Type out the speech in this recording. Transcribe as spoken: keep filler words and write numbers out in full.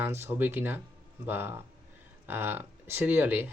Chance হবে কি না বা সিরিয়ালে।